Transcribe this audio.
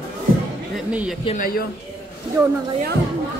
Milla, ¿quién la halló? Yo no la hallo.